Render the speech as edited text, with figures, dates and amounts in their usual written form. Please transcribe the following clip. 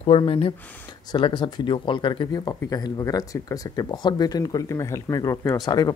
Requirement है, seller के साथ वीडियो कॉल करके भी पपी का हेल्थ वगैरह चेक कर सकते हैं। बहुत बेहतरीन क्वालिटी में, हेल्थ में, ग्रोथ में और सारे।